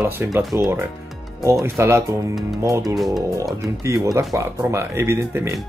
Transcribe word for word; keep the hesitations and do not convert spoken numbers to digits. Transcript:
L'assemblatore. Ho installato un modulo aggiuntivo da quattro, ma evidentemente